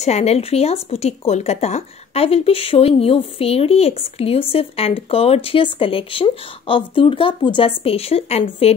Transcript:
Channel Rhea's Boutique Kolkata, I will be showing you very exclusive and gorgeous collection of Durga Puja special and